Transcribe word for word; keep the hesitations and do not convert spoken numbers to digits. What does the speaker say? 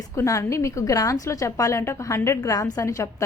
తీసుకున్నానండి. మీకు గ్రామ్స్లో చెప్పాలంటే ఒక హండ్రెడ్ గ్రామ్స్ అని చెప్తాను.